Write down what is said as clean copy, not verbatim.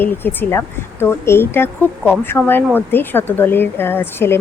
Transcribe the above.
লিখেছিলাম। তো এইটা খুব কম সময়ের মধ্যে শতদলের ছেলে।